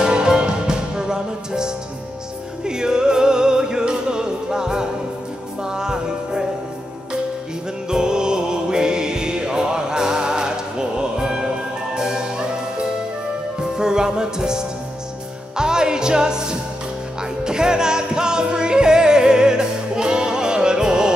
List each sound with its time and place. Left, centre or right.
0.0 s music: centre
7.9 s music: centre